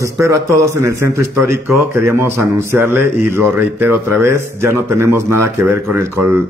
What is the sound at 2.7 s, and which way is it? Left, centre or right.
Speech, right.